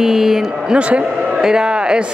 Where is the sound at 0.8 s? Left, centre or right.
Right.